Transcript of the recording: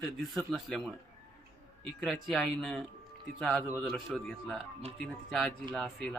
दिसत नसल्यामुळं इकराची आईनं तिचा आजूबाजूला शोध घेतला. मग तिनं तिच्या आजीला असेल.